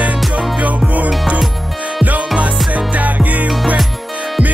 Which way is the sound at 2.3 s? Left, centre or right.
Right.